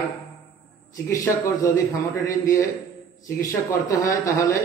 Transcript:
চিকিৎসা যদি ফ্যামোটিডিন দিয়ে চিকিৎসা করতে হয় তাহলে।